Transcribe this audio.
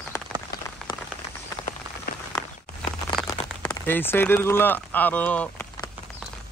এই সাইডের গুলা আরো।